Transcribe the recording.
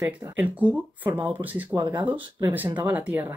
El cubo, formado por 6 cuadrados, representaba la Tierra.